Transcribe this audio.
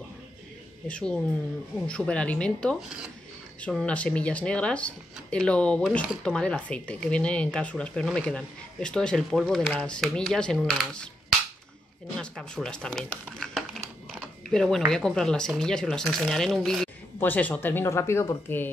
Es un superalimento, son unas semillas negras. Lo bueno es tomar el aceite, que viene en cápsulas, pero no me quedan. Esto es el polvo de las semillas en unas cápsulas también. Pero bueno, voy a comprar las semillas y os las enseñaré en un vídeo. Pues eso, termino rápido porque